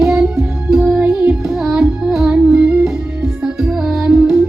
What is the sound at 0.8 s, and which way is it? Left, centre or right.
Music, centre.